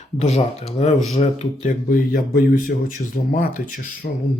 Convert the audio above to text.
Дожати. Але вже тут якби я боюсь його чи зламати, чи що, ну.